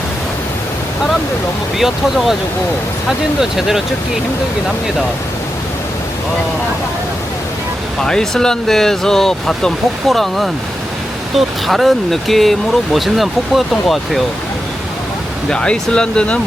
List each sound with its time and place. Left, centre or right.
1.8 s speech: centre
8.0 s speech: centre
15.4 s speech: centre